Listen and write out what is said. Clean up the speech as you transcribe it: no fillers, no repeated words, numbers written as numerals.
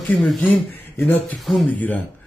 که می‌گیم اینا تکون می‌گیرن.